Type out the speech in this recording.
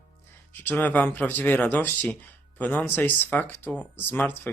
Życzymy Wam prawdziwej radości płynącej z faktu zmartwychwstania.